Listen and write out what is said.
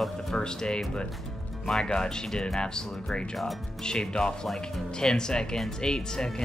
Up the first day, but my God, she did an absolute great job. Shaved off like 10 seconds, 8 seconds.